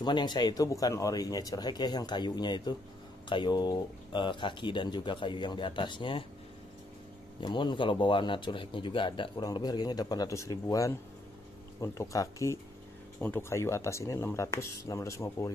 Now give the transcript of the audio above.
Cuman yang saya itu bukan ori Naturehike ya, yang kayunya itu kayu kaki dan juga kayu yang di atasnya. Namun kalau bawaan Naturehike-nya juga ada, kurang lebih harganya 800 ribuan untuk kaki, untuk kayu atas ini 600 650.